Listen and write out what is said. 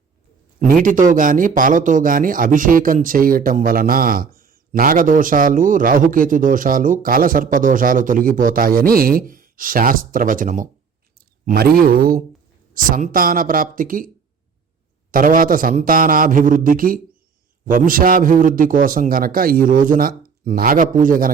నీటితో కానీ పాలతో కానీ అభిషేకం చేయటం వలన నాగదోషాలు, రాహుకేతు దోషాలు, కాలసర్పదోషాలు తొలగిపోతాయని శాస్త్రవచనము. మరియు సంతాన ప్రాప్తికి, తర్వాత సంతానాభివృద్ధికి, వంశాభివృద్ధి కోసం గనక ఈ రోజున నాగపూజ గనక.